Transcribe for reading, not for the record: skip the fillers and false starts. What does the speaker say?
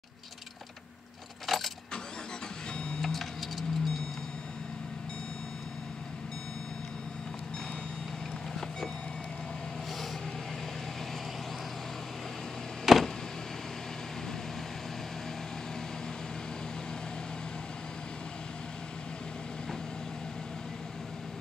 (no speech)